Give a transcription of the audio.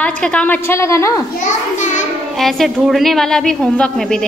आज का काम अच्छा लगा ना? ऐसे ढूंढने वाला भी होमवर्क में भी।